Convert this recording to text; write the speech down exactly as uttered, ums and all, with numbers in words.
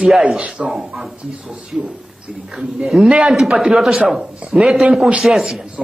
São antissociaux, c'est des criminels. Nem antipatriotas são, nem têm consciência.